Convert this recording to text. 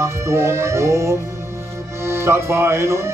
Dor kummt dat Wein- un